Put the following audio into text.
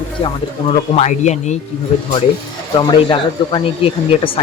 হচ্ছে আমাদের কোনো রকম আইডিয়া নেই কিভাবে ধরে। তো আমরা এই দাদার দোকানে গিয়ে এখান দিয়ে একটা।